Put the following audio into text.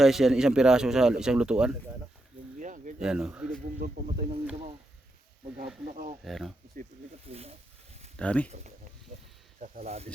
Size yan, isang piraso sa isang lutuan. Yan oh. Binubumbang pamatay ng damo. Maghapon na ka. Ayan oh. Isipin ka po na. Dami. Sasaladi.